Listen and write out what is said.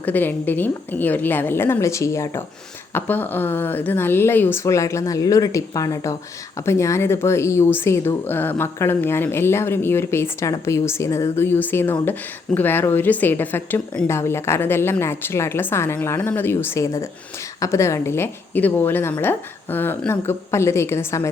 നമുക്കിത് രണ്ടിനെയും ഈ ഒരു ലെവലിൽ നമ്മൾ ചെയ്യാം കേട്ടോ. അപ്പോൾ ഇത് നല്ല യൂസ്ഫുൾ ആയിട്ടുള്ള നല്ലൊരു ടിപ്പാണ് കേട്ടോ. അപ്പോൾ ഞാനിതിപ്പോൾ ഈ യൂസ് ചെയ്തു, മക്കളും ഞാനും എല്ലാവരും ഈ ഒരു പേസ്റ്റാണ് ഇപ്പോൾ യൂസ് ചെയ്യുന്നത്. ഇത് യൂസ് ചെയ്യുന്നതുകൊണ്ട് നമുക്ക് വേറെ ഒരു സൈഡ് എഫക്റ്റും ഉണ്ടാവില്ല. കാരണം ഇതെല്ലാം നാച്ചുറലായിട്ടുള്ള സാധനങ്ങളാണ് നമ്മളത് യൂസ് ചെയ്യുന്നത്. അപ്പോൾ ഇത് കണ്ടില്ലേ, ഇതുപോലെ നമ്മൾ നമുക്ക് പല്ല് തേക്കുന്ന സമയത്ത്.